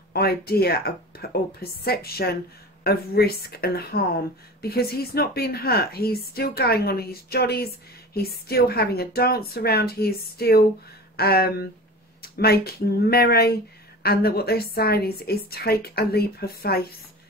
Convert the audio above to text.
idea of, or perception of risk and harm, because he's not been hurt. He's still going on his jollies. He's still having a dance around. He's still making merry. And that what they're saying is take a leap of faith.